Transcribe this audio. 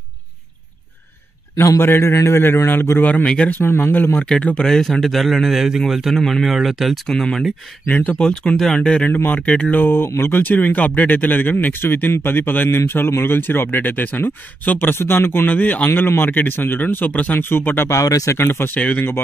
November 7, 2024 గురువారం ఎగరస్ మన మంగళ మార్కెట్లో ప్రైజెస్ అంటే ధరలు అనేది ఏ విధంగా వెళ్తున్నాయి మనం వాళ్ళు తెలుసుకుందామండి. నేనుతో పోల్చుకుంటే అంటే రెండు మార్కెట్లో ములకలచెరువు ఇంకా అప్డేట్ అయితే లేదు, కానీ next with in 10-15 నిమిషాలు ములకలచెరువు అప్డేట్ అయితే ఇస్తాను. సో ప్రస్తుతానికి ఉన్నది అంగల్ మార్కెట్ ఇస్తాను చూడండి. సో ప్రస్తుతానికి super top average second first ఏ విధంగా.